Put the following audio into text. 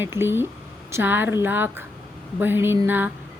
4 लाख बहिणींना.